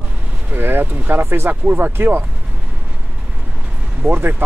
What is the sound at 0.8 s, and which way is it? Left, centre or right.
Speech, right.